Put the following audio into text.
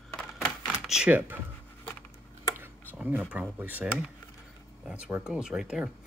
Chip. So I'm going to probably say that's where it goes, right there.